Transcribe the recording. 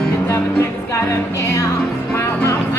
The devil got a yeah. Wow, wow.